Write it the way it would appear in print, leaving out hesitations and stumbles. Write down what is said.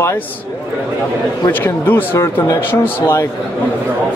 Device which can do certain actions like